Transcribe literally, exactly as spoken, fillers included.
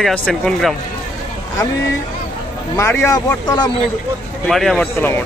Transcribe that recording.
থেকে আসছেন, কোন গ্রাম? আমি মারিয়া বটতলা মোড়। মারিয়া বটতলা মোড়।